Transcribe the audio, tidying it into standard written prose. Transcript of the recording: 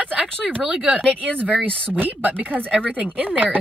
That's actually really good. It is very sweet, but because everything in there